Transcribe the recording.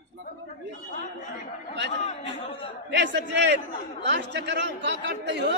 ए Sachin, last चक्कर में का करते हो?